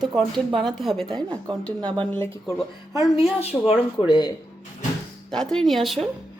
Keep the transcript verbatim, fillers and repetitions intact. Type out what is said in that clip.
তো কন্টেন্ট বানাতে হবে, তাই না? কন্টেন্ট না বানালে কি করবো? আর নিয়ে আসো গরম করে, তাড়াতাড়ি নিয়ে আসো।